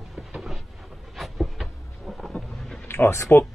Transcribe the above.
あ、スポッ